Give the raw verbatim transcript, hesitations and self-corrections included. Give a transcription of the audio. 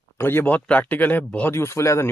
और ये बहुत प्रैक्टिकल है, बहुत यूजफुल है। एज।